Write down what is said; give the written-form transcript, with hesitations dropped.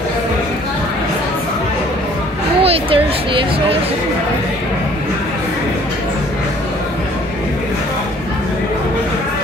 I'm really thirsty.